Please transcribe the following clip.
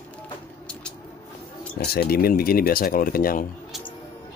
Nah, saya diemin begini biasanya kalau udah kenyang.